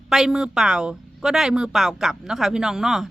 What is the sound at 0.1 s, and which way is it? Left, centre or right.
Speech, centre.